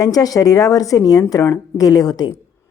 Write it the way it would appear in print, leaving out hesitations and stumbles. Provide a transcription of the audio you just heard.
त्यांच्या शरीरावरचे नियंत्रण गेले होते.